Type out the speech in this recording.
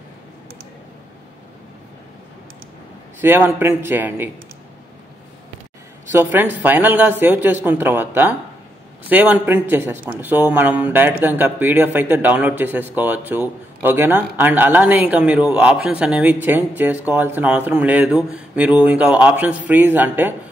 Save and print చేయండి. So friends, ఫైనల్గా save చేసుకున్న తర్వాత save and print చేసేసుకోండి. సో మనం డైరెక్ట్గా ఇంకా పీడిఎఫ్ అయితే డౌన్లోడ్ చేసేసుకోవచ్చు, ఓకేనా. అండ్ అలానే ఇంకా మీరు ఆప్షన్స్ అనేవి చేంజ్ చేసుకోవాల్సిన అవసరం లేదు. మీరు ఇంకా ఆప్షన్స్ ఫ్రీజ్ అంటే